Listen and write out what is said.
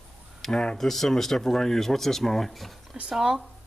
All right, this is some of the stuff we're going to use. What's this, Molly? A saw.